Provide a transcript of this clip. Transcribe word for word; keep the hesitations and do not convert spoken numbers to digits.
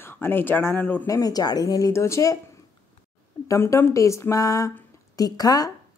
અને ચણાના લોટને મેં ચાળીને લીધો છે. ટમટમ ટેસ્ટમાં તીખા.